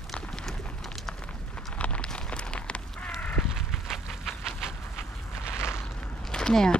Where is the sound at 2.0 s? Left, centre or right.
Left.